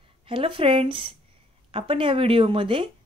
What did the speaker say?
hello friends, आपण या व्हिडिओमध्ये